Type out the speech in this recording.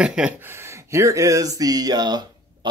Here is the